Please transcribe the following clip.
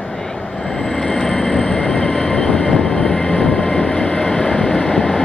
(no speech)